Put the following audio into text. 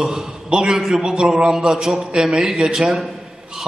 Bugünkü bu programda çok emeği geçen.